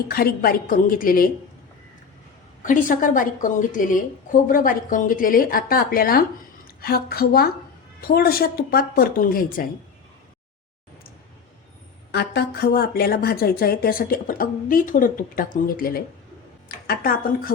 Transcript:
खारीक बारीक करून घेतलेले, खडीसाखर बारीक करून घेतलेले, खोबरं बारीक करून घेतलेले. आता आपल्याला हा खवा थोड्याशा तुपात परतून घ्यायचा आहे. आता खवा आपल्याला भाजायचा आहे, त्यासाठी आपण अगदी थोडं तूप टाकून घेतलेलं आहे. आता आपण खवा